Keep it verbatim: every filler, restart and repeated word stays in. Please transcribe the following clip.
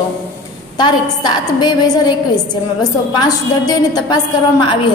તારીખ સાત બે બે હજાર એકવીસ, જેમાં બસો પાંચ દર્દીઓની તપાસ કરવામાં આવી.